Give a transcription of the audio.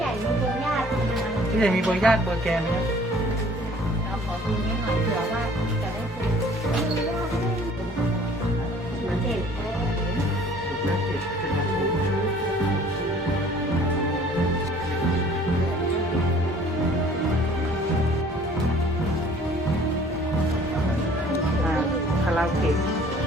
ใหญ่มีเบอร์ญาติมีอะไร พี่ใหญ่มีเบอร์ญาติเบอร์แกไหมครับ เราขอดูให้หน่อยเผื่อว่าจะได้คุย 07 057 760 คาราโอเกะ